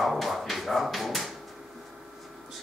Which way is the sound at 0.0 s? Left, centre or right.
Centre.